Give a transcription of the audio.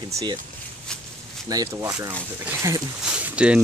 Can see it. Now you have to walk around with it again. Didn't.